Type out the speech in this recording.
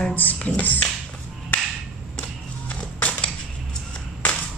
Cards, please.